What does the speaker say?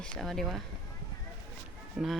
Oh, di ba? Na.